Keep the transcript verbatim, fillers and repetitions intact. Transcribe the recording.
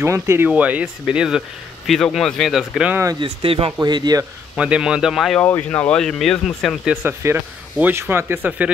Anterior a esse, beleza? Fiz algumas vendas grandes, teve uma correria, uma demanda maior hoje na loja, mesmo sendo terça-feira. Hoje foi uma terça-feira.